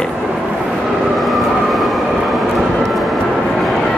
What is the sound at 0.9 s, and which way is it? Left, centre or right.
Vehicle, centre.